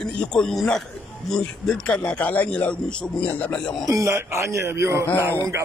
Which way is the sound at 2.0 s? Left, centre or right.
Centre.